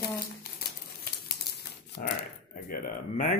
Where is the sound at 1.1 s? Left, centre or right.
Left.